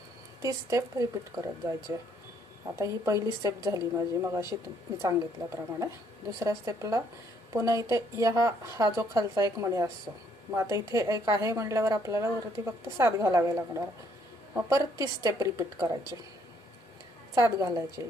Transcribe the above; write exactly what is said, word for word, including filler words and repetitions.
ती step repeat करत जायचे. आता ही पहिली स्टेप झाली माझी, मग अशी मी सांगितल्याप्रमाणे. दुसऱ्या स्टेपला पुन्हा इथे ह्या हा जो खालचा एक मणी असतो, मग आता इथे एक आहे म्हटल्यावर आपल्याला वरती फक्त सात घालावे लागणार. मग परत ती स्टेप रिपीट करायची, सात घालायचे.